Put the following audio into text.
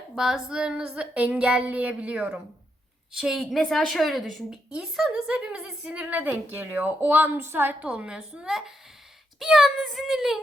Bazılarınızı engelleyebiliyorum. Şey, mesela şöyle düşün. Bir insanız, hepimizin sinirine denk geliyor. O an müsait olmuyorsun ve bir anda sinirlenince.